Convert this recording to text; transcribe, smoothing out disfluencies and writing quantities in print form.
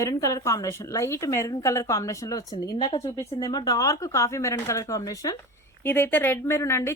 Maroon colour combination, light maroon colour కాంబినేషన్లో వచ్చింది. ఇందాక చూపించిందేమో dark coffee maroon colour combination, ఇదైతే రెడ్ మెరూన్ అండి.